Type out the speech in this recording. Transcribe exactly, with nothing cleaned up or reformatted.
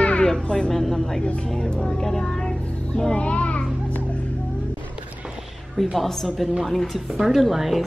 The appointment, and I'm like, okay, well, we gotta mow. We've also been wanting to fertilize.